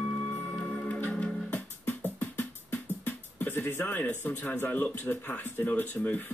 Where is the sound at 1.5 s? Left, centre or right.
Left.